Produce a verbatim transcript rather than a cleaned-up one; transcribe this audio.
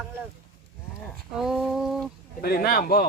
โอ้ ไปเล่นน้ำบ่